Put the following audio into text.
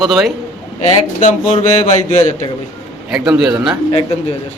কত ভাই? একদম পড়বে ভাই 2000 টাকা ভাই। একদম 2000 না? একদম 2000।